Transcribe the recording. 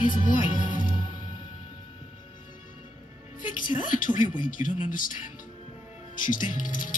His wife. Victor? Victoria, wait, you don't understand. She's dead.